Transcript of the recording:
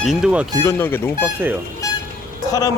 인도가 길 건너기가 너무 빡세요. 사람을.